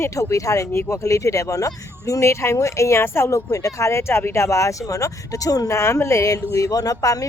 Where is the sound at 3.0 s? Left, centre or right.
Left.